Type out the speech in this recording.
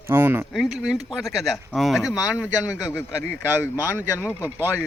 అవును. ఇంటి పాట కదా. అవును. అది మానవ జన్మ, ఇంకా అది కాదు, మానవ జన్మ.